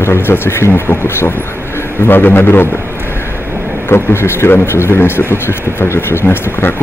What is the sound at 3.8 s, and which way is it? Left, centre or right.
A man's voice, left.